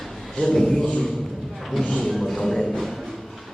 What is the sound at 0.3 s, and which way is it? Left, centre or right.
Speech, centre.